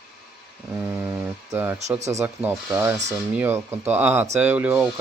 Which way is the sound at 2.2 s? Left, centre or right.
Centre.